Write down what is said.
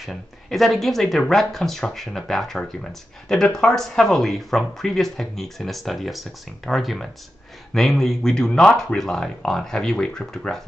Is that it gives a direct construction of batch arguments that departs heavily from previous techniques in the study of succinct arguments. Namely, we do not rely on heavyweight cryptographic